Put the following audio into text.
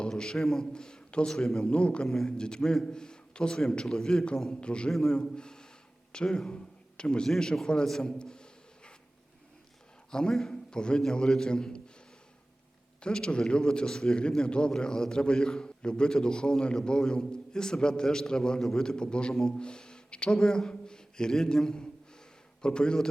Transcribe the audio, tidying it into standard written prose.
Грошима, хто своїми внуками, дітьми, хто своїм чоловіком, дружиною чи чимось іншим хваляться. А ми повинні говорити те, що ви любите своїх рідних, добре, але треба їх любити духовною любов'ю, і себе теж треба любити по-божому, щоби і рідним проповідувати.